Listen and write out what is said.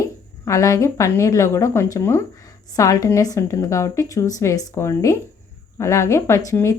అలాగే పన్నీర్లో కూడా కొంచెము సాల్ట్నెస్ ఉంటుంది కాబట్టి చూసి వేసుకోండి. అలాగే పచ్చిమిర్చి.